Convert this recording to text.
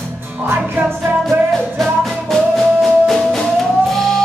I can't stand it anymore.